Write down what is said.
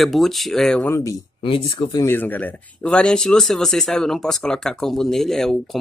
Reboot é 1B. Me desculpem mesmo, galera. O variante Lúcia, vocês sabem, eu não posso colocar combo nele, é o combo.